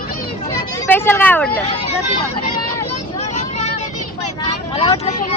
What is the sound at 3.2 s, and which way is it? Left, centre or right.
Vehicle, centre.